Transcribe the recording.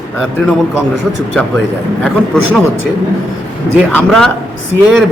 তৃণমূল কংগ্রেসও চুপচাপ হয়ে যায়। এখন প্রশ্ন হচ্ছে যে আমরা সিএ এর